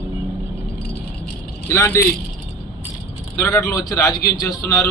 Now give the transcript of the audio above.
ఇలాంటి దుర్ఘటనలు వచ్చి రాజకీయం చేస్తున్నారు.